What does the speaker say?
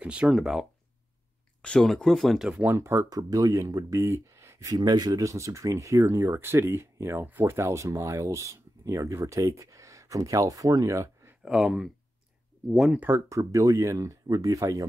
concerned about. So an equivalent of 1 part per billion would be, if you measure the distance between here and New York City, 4,000 miles, give or take, from California, 1 part per billion would be if I,